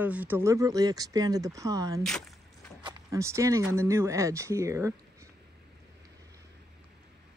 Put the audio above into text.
I've deliberately expanded the pond. I'm standing on the new edge here.